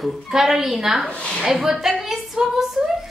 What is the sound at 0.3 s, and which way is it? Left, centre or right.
A woman's voice, centre.